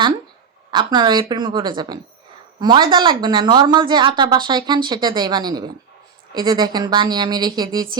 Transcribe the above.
আপনারা এর প্রেমে পড়ে যাবেন। ময়দা লাগবে না, নর্মাল যে আটা বাসায় খান সেটা দিয়ে বানিয়ে নেবেন। এই যে দেখেন বানিয়ে আমি রেখে দিয়েছি।